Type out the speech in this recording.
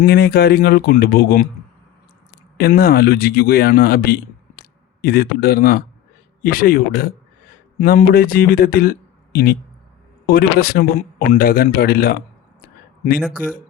എങ്ങനെ കാര്യങ്ങൾ കൊണ്ടുപോകും എന്ന് ആലോചിക്കുകയാണ് അബി. ഇതേ തുടർന്ന് ഇഷയോട്, നമ്മുടെ ജീവിതത്തിൽ ഇനി ഒരു പ്രശ്നവും ഉണ്ടാകാൻ പാടില്ല, നിനക്ക്